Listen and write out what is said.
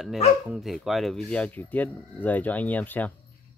Nên là không thể quay được video trực tiếp rời cho anh em xem.